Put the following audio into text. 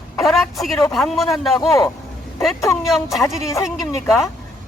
벼락치기로 방문한다고 대통령 자질이 생깁니까?